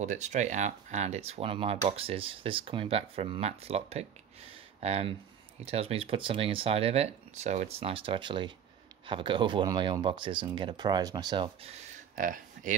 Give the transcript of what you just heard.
Pulled it straight out, and it's one of my boxes. This is coming back from Matt Lockpick. He tells me he's put something inside of it, so it's nice to actually have a go over one of my own boxes and get a prize myself.